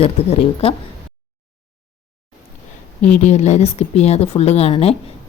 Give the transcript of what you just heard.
ചേർത്ത് കറി വെക്കാം. വീഡിയോ എല്ലാവരും സ്കിപ്പ് ചെയ്യാതെ ഫുള്ള് കാണണേ.